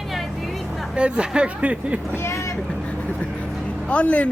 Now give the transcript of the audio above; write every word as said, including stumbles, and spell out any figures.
Exactly. Only in.